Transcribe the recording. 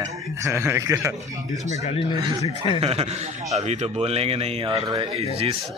बीच में गाली नहीं दे सकते। अभी तो बोलेंगे नहीं। और जिस।